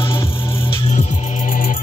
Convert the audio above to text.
(no speech)